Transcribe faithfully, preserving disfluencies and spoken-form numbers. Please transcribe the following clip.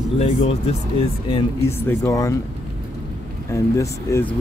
Lagos. This is in East Legon, and this is.